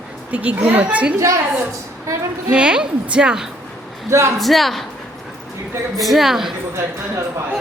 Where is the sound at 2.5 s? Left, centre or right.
Centre.